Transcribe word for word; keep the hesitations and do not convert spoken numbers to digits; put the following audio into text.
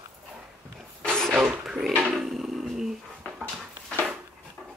So pretty.